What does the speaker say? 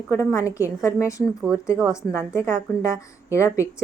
కూడా మనకి ఇన్ఫర్మేషన్ పూర్తిగా వస్తుంది. అంతేకాకుండా ఇలా పిక్చర్.